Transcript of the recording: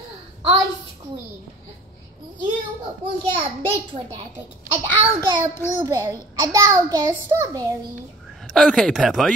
Ice cream. You will get a mint one, I think, and I'll get a blueberry, and I'll get a strawberry. Okay, Peppa.